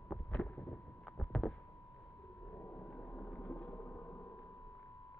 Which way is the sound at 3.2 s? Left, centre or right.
Centre.